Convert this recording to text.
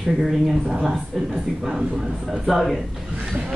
Triggering as that last Domestic Violence one, so it's all good.